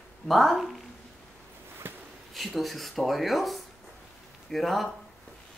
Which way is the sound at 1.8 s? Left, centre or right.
Right.